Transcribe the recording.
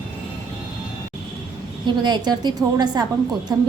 हे बघा, याच्यावरती थोडंसं आपण कोथिंबीर.